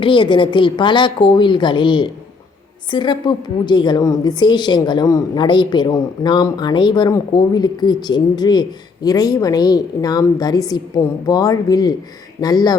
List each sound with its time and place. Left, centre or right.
0.0 s a woman's voice: left